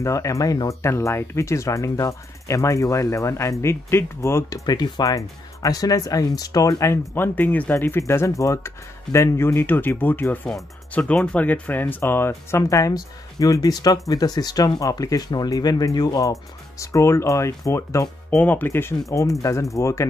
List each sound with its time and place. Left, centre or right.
0.0 s speech: left
0.8 s speech: left
4.6 s speech: left
7.3 s speech: left
12.0 s speech: left
18.4 s speech: left